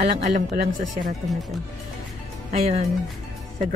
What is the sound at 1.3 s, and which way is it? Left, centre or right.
Speech, centre.